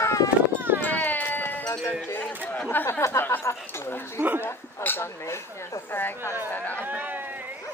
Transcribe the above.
Well done, Jean. Well done, me. Yeah, sorry, I can't stand up.